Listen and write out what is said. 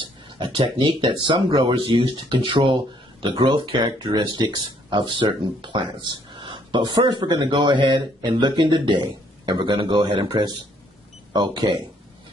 a technique that some growers use to control the growth characteristics of certain plants. But first, we're going to go ahead and look into day, and we're going to go ahead and press OK.